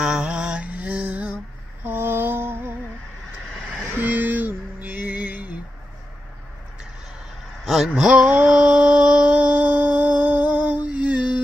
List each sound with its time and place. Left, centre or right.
0.0 s mantra: centre
1.9 s music: right
4.0 s a sound: right
7.6 s mantra: centre